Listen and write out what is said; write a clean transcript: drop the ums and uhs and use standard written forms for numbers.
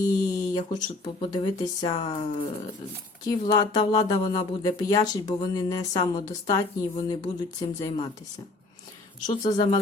І я хочу подивитися, та влада, вона буде пиячить, бо вони не самодостатні і вони будуть цим займатися. Що це за